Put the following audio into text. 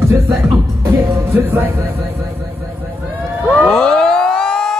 Just like, yeah, just like.